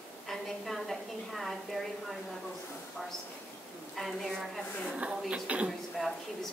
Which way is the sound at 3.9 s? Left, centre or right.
Centre.